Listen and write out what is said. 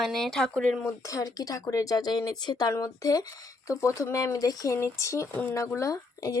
মানে ঠাকুরের মধ্যে আর কি, ঠাকুরের যা যা এনেছে তার মধ্যে। তো প্রথমে আমি দেখিয়ে নিচ্ছি উন্নাগুলা। এই যে।